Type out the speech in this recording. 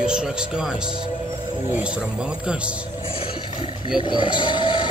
Rex guys. Wih, serem banget guys. Lihat guys.